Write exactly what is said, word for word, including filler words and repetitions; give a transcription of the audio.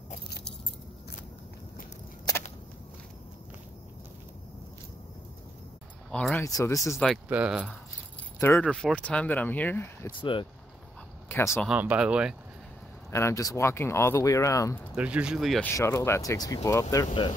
All right, so this is like the third or fourth time that I'm here. It's the Castle Haunt, by the way. And I'm just walking all the way around. There's usually a shuttle that takes people up there, but